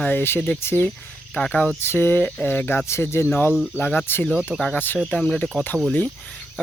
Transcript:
এসে দেখছি কাকা হচ্ছে গাছে যে নল লাগাচ্ছিল। তো কাকার সাথে আমরা একটা কথা বলি।